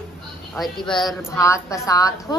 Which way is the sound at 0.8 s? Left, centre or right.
Centre.